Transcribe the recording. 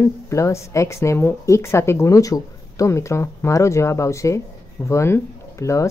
Plus એક્સને હું એક સાથે ગુણું છું તો મિત્રો, મારો જવાબ આવશે વન પ્લસ.